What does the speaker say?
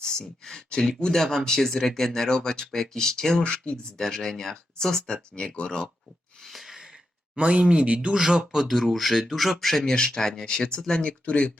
czyli uda Wam się zregenerować po jakichś ciężkich zdarzeniach z ostatniego roku. Moi mili, dużo podróży, dużo przemieszczania się, co dla niektórych